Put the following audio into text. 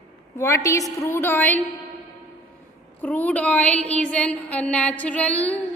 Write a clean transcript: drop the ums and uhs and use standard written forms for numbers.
What is crude oil? Crude oil is a natural